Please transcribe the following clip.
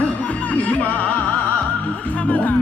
이마.